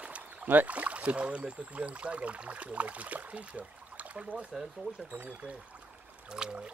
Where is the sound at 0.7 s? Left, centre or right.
Right.